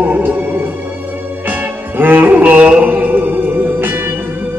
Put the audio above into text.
Her love.